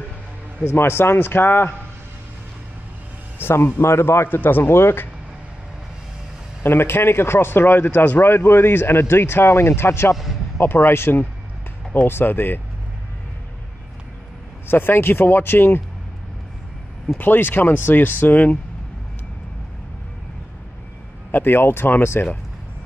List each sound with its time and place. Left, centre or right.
0.7 s speech: left
3.3 s speech: left
3.8 s a man's voice: left
4.4 s speech: left
6.6 s speech: left
14.7 s speech: left
17.2 s speech: left
21.3 s speech: left